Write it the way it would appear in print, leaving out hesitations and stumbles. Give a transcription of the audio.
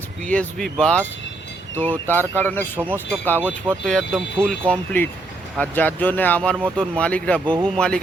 PSB বাস, তো তার কারণে সমস্ত কাগজপত্র একদম ফুল কমপ্লিট। আর যার জন্যে আমার মতন মালিকরা, বহু মালিক।